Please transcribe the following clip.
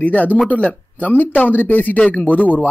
இது அது மட்டும் இல்ல, சம்யுக்தா வந்துட்டு பேசிட்டே இருக்கும்போது ஒரு